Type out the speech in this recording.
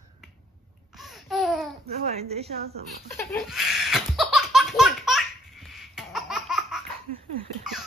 那会你在笑什么？